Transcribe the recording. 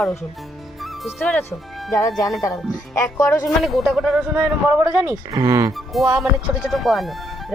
রসুন, বুঝতে পেরেছো? যারা জানে তারা। এক কোয়া রসুন মানে গোটা গোটা রসুন হয় এরকম বড় বড়, জানিস? কোয়া মানে ছোট ছোট কোয়া না।